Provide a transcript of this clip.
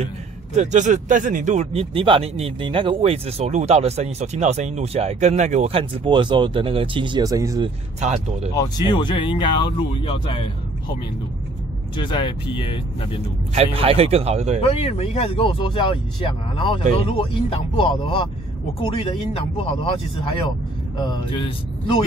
这就是，但是你把你那个位置所录到的声音，所听到的声音录下来，跟那个我看直播的时候的那个清晰的声音是差很多的。哦，其实我觉得应该要录，要在后面录，就是在 PA 那边录，还可以更好，对不对？因为你们一开始跟我说是要影像啊，然后想说如果音档不好的话，我顾虑的音档不好的话，其实还有就是录。